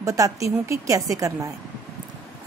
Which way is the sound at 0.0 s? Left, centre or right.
Right.